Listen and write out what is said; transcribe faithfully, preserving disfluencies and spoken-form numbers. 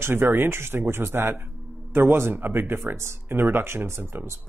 Actually very interesting, which was that there wasn't a big difference in the reduction in symptoms.